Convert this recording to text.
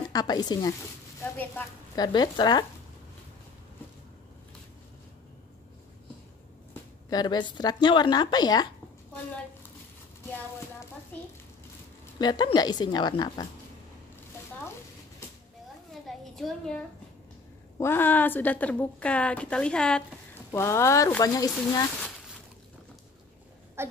Apa isinya? Garbage truck. Garbage truck. Garbage trucknya warna apa ya? Warna, ya warna apa sih? Kelihatan nggak isinya warna apa? Nggak tahu. Merahnya ada hijaunya. Wah, sudah terbuka. Kita lihat. Wah, rupanya isinya.